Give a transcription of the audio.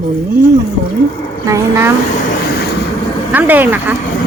หมุนมันหมุน ไหนน้ำแดงนะคะ